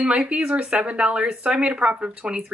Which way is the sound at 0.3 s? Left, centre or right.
Right.